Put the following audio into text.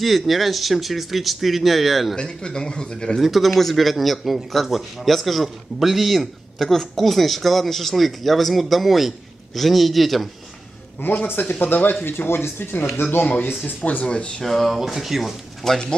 Не раньше, чем через 3-4 дня реально. Да никто и домой его забирать. Да никто домой забирать нет. Ну, как бы, я скажу, блин, такой вкусный шоколадный шашлык, я возьму домой жене и детям. Можно, кстати, подавать ведь его действительно для дома, если использовать вот такие вот ланчбоксы.